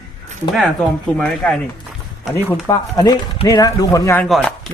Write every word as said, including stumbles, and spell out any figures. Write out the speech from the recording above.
คุณแม่ซูมซูมมาใกล้ๆนี่ อันนี้คุณป้า อันนี้นี่นะดูผลงานก่อน